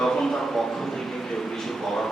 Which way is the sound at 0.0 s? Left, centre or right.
Centre.